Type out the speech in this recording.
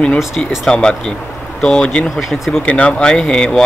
University Islamabad की। तो जिन खुशनसीबों के नाम आए हैं वो।